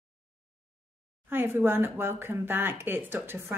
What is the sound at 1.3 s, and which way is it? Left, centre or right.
Speech, right.